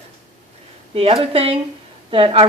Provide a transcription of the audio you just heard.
The other thing that I